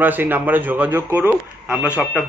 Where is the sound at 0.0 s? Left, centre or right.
Right.